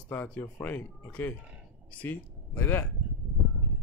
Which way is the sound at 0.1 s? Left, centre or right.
Left.